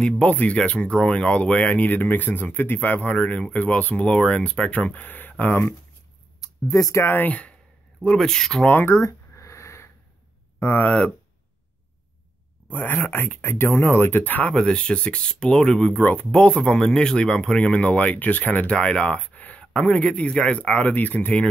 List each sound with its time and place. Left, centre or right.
0.2 s speech: left
6.7 s speech: left
7.2 s speech: left
8.0 s speech: centre
8.8 s a sound: left
10.6 s speech: left
10.9 s speech: centre
12.7 s speech: left
14.5 s speech: centre
15.8 s speech: left
16.3 s speech: left
16.8 s speech: centre